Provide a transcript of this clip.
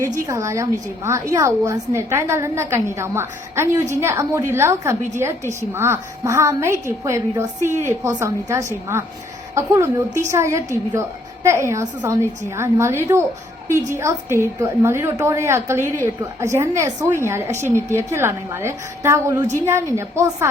ရေးကြီးကာလရောက်နေချိန်မှာ EROS နဲ့တိုင်းရင်းသားလက်နက်ကိုင်တွေတောင်မှ NUG နဲ့ MOD လက်အောက်ခံ PDF တွေဆီမှာမဟာမိတ်တွေဖွဲ့ပြီးတော့စီးတွေဖော်ဆောင်နေကြချိန်မှာအခုလိုမျိုးသီးခြားရပ်တည်ပြီးတော့တပ်အင်အားစုဆောင်းနေခြင်းဟာညီမလေးတို့ PDF တွေအတွက်ညီမလေးတို့တောထဲကကလေးတွေအတွက်အရမ်းနဲ့စိုးရိမ်ရတဲ့အရှင်တွေတည်းဖြစ်လာနိုင်ပါတယ်။ဒါကိုလူကြီးများအနေနဲ့ပေါ့ဆ